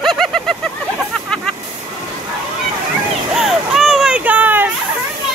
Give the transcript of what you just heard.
Oh my God.